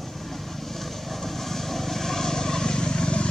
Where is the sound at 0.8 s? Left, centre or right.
Centre.